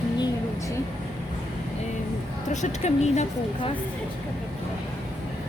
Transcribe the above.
Mniej ludzi. Troszeczkę mniej na półkach.